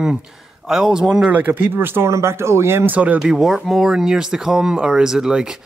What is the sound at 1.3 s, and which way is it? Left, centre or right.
Speech, right.